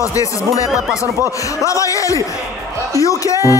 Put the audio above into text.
Desses bonecos vai passando por... Lá vai ele! E o quê?